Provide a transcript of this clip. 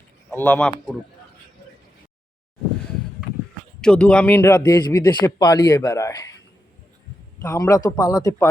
আল্লাহ মাফ করুক। চদু আমিনরা দেশ বিদেশে পালিয়ে বেড়ায়, তা আমরা তো পালাতে পারি।